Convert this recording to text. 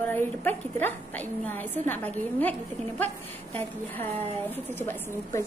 Orang di depan kita dah tak ingat. So nak bagi ingat, kita kena buat latihan. Kita cuba simple.